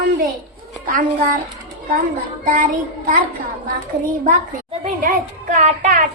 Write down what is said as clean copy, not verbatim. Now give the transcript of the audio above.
आंबे, कामगार कामगार, तारीख तारखा, भाकरी भाकरी. भेंड्या आहेत. काटा.